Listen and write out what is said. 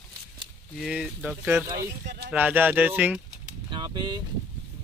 ये डॉक्टर राजा अजय सिंह यहाँ पे।